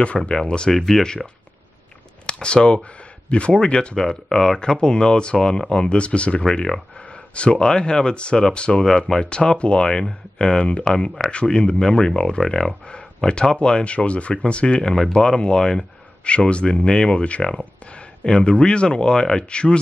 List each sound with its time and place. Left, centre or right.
0.3 s speech: left
0.7 s speech: centre
1.0 s speech: centre
4.0 s speech: centre
6.4 s speech: centre
12.4 s speech: centre
12.8 s speech: left
16.3 s speech: left